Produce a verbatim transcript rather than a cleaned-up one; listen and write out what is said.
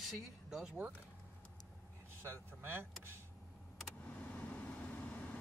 C does work. Set it to max.